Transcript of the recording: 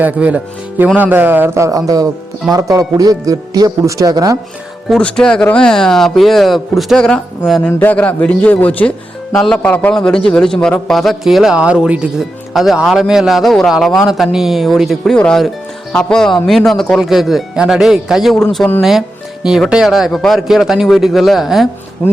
கேட்கவே இல்லை. இவனும் அந்த மரத்தோட புடியை கெட்டியாக பிடிச்சிட்டே இருக்கிறான். பிடிச்சிட்டே இருக்கிறவன் அப்படியே பிடிச்சிட்டே இருக்கிறான், நின்றுட்டே இருக்கிறான். வெடிஞ்சே போச்சு. நல்லா பல பழம் வெடிஞ்சு வெளிச்சம் வர பார்த்தா கீழே ஆறு ஓடிட்டு இருக்குது. அது ஆழமே இல்லாத ஒரு அளவான தண்ணி ஓடிட்டு இருக்கக்கூடிய ஒரு ஆறு. அப்போ மீண்டும் அந்த குரல் கேட்குது, ஏன்டா டேய் கையை விடுன்னு சொன்னேன், நீ விட்டையாடா, இப்போ பாரு கீழே தண்ணி போயிட்டு இருக்குதுல்ல.